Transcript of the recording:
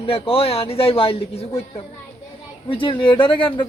কয় আনি যাই বাইলে কিছু করতাম, বুঝছেন? এটারে কেন?